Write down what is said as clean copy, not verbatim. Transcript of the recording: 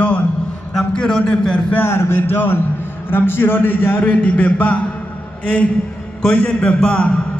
Ram ki rɔɔdɛ pɛr pɛr bɛ dɔl. Ram ci rɔɔdɛ ja ready bɛ ba. Kɔcɛn bɛ ba.